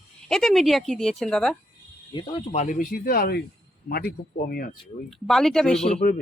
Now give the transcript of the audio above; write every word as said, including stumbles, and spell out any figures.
এতে মিডিয়া কি দিয়েছেন দাদা? এ তো একটু বালি বেশি দিয়ে, আর ওই মাটি খুব কমই আছে, ওই বালিটা বেশি। উপরে।